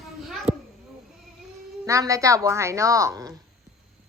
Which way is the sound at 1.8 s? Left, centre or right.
Centre.